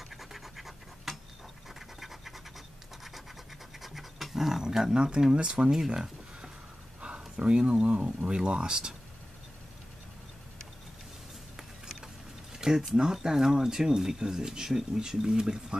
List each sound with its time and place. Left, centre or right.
0.1 s scratch: centre
3.8 s pant: centre
4.9 s speech: right
5.9 s a sound: centre
7.8 s speech: right
12.5 s speech: centre